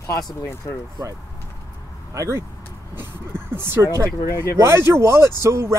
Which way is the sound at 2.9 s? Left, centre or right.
Right.